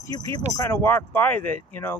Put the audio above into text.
Few people kind of walk by that, you know,